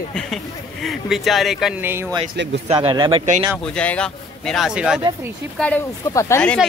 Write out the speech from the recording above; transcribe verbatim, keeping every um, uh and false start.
बेचारे का नहीं हुआ इसलिए गुस्सा कर रहा है, बट कहीं ना हो जाएगा, मेरा आशीर्वाद है। फ्रीशिप कार्ड है, उसको पता नहीं।